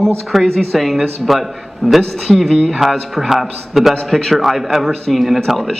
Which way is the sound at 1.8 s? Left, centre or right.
Centre.